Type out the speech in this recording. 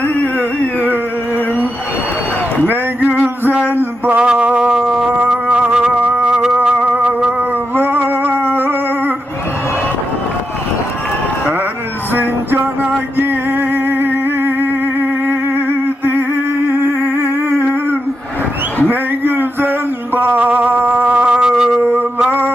Ne güzel bağlar. Erzincan'a girdim, ne güzel bağlar.